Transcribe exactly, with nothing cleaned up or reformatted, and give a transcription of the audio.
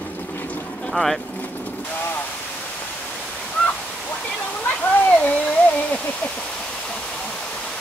All right.